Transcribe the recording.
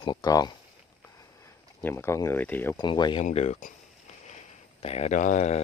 Một con. Nhưng mà con người thì Út cũng quay không được. Tại ở đó.